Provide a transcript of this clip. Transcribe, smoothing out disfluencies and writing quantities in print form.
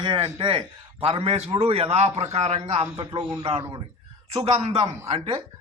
అంటే పరమేశ్వరుడు యథాప్రకారంగా అంతట్లో ఉన్నాడు అని. సుగంధం అంటే